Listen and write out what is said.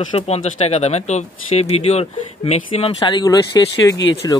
1850 টাকা দামে। তো সেই ভিডিওর ম্যাক্সিমাম শাড়িগুলো শেষ হয়ে গিয়েছিল।